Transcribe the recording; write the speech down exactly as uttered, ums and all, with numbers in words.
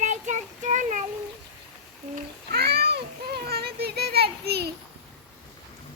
আমি ভিজে যাচ্ছি।